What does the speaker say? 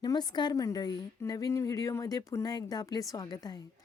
नमस्कार मंडळी, नवीन व्हिडिओमध्ये पुन्हा एकदा आपले स्वागत आहे.